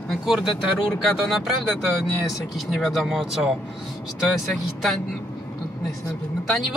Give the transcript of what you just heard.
No kurde, ta rurka to naprawdę to nie jest jakiś nie wiadomo co. To jest jakiś tani. No tani.